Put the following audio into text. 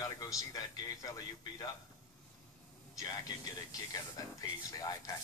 Gotta go see that gay fella you beat up. Jack, you'd get a kick out of that paisley eye patch.